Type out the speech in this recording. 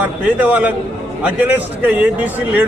పేదవాళ్ళ అగెనెస్ట్గా ఏ బీసీ లేడు.